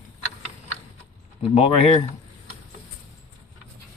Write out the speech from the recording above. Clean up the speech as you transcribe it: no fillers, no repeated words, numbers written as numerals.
This bolt right here.